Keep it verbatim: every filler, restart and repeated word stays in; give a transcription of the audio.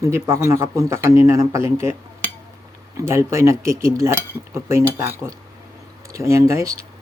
Hindi pa ako nakapunta kanina ng palengke. Dahil po ay nagkikidlat. Ako po ay natakot. So ayan guys.